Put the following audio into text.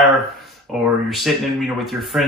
Or you're sitting in, you know, with your friends.